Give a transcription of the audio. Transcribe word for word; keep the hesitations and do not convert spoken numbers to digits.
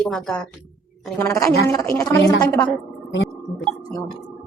Ko magka, ano naman ang kakain, hindi naman nila kakainin. At saka malinis naman tayong trabaho. Ganyan. Ayun.